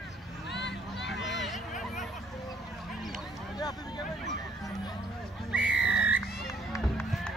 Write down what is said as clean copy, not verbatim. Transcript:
Yeah, baby, get ready.